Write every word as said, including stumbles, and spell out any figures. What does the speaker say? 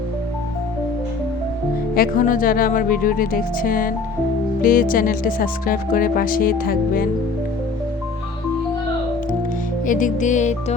এখনও যারা আমার ভিডিওটি দেখছেন, প্লিজ চ্যানেলটি সাবস্ক্রাইব করে পাশেই থাকবেন। এদিক দিয়ে এই তো।